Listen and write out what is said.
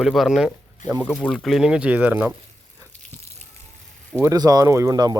ഓല് പറഞ്ഞ് നമുക്ക് ഫുൾ ക്ലീനിങ് ചെയ്ത് തരണം, ഒരു സാധനം ഒഴിവുണ്ടാകാൻ.